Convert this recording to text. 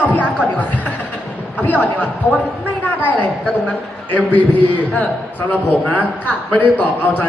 เอาพี่อาร์ตก่อนดีกว่า เอาพี่อ่อนดีกว่า เพราะว่าไม่น่าได้อะไรแต่ตรงนั้น MVP เออ สำหรับผมนะ ค่ะ ไม่ได้ตอบเอาใจ